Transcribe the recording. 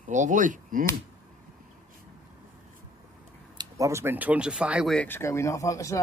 Lovely. Well, there's been tons of fireworks going off, hasn't there?